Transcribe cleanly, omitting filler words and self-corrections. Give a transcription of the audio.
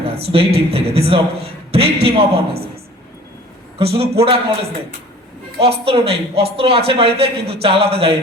শুধু এই টিম থেকে। This is a big team of on. শুধু প্রোডাক্ট নলেজ নেই, অস্ত্র নেই, অস্ত্র আছে বাড়িতে কিন্তু চালাতে যায়।